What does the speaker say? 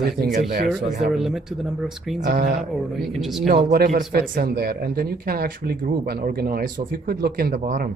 Everything in there. So here, is there a limit to the number of screens you can have, or no, you can just no, whatever fits in there, and then you can actually group and organize. So if you could look in the bottom.